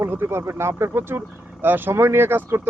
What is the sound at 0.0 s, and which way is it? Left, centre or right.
Speech, right.